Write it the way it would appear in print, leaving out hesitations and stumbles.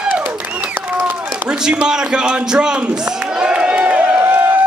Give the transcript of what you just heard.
Richie Monica on drums.